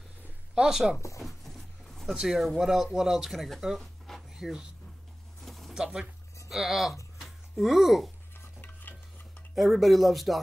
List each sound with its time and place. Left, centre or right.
0.6 s speech: centre
1.2 s a sound: centre
2.1 s speech: centre
5.4 s pigeon: centre
6.5 s speech: centre
7.2 s a sound: centre
9.6 s speech: centre